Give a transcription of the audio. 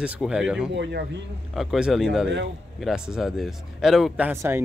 Escorrega, viu? Uma coisa linda ali. Graças a Deus. Era o que tava saindo.